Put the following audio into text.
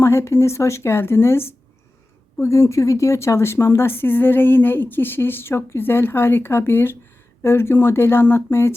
Hepiniz hoş geldiniz. Bugünkü video çalışmamda sizlere yine iki şiş çok güzel harika bir örgü modeli anlatmaya